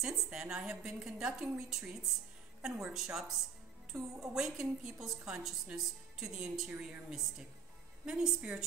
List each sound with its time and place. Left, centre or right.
0.0 s a woman's voice: centre